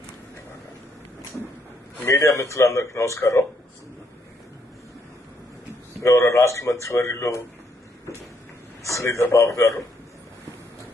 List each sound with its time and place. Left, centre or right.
2.0 s speech: left
6.0 s speech: left
8.8 s speech: left